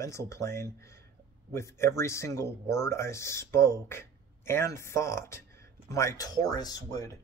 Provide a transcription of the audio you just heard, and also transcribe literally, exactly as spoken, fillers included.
Mental plane, with every single word I spoke and thought, my torus would.